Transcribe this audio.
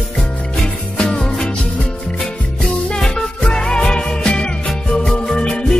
A kiss on the cheek. You'll never break the woman in me.